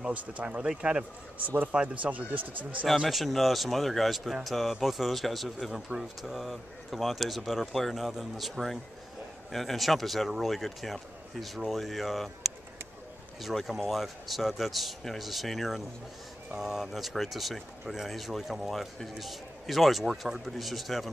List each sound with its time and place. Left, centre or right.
0.1 s speech: right
3.1 s speech: centre
13.7 s speech: centre